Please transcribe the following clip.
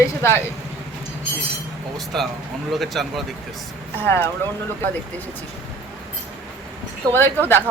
এসে দাঁড়িয়ে অবস্থা, অন্য লোকের চান করা দেখতে এসছে। হ্যাঁ, আমরা অন্য লোকে দেখতে এসেছি, তোমাদেরকেও দেখা।